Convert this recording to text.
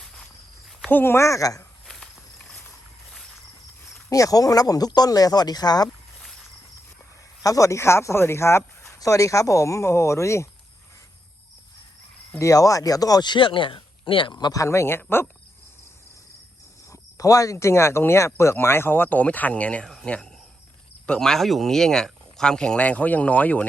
พุ่งมากอ่ะ เนี่ยโค้งคำนับผมทุกต้นเลยสวัสดีครับ ครับสวัสดีครับ สวัสดีครับ สวัสดีครับผมโอ้โหดูดิ เดี๋ยวอ่ะเดี๋ยวต้องเอาเชือกเนี่ยมาพันไว้อย่างเงี้ยปุ๊บ เพราะว่าจริงๆอ่ะตรงเนี้ยเปลือกไม้เขาว่าโตไม่ทันไงเนี่ย เปลือกไม้เขาอยู่ตรงนี้เองอ่ะความแข็งแรงเขายังน้อยอยู่